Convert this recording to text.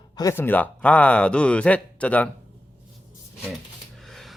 하겠습니다. 하나, 둘, 셋, 짜잔. 예.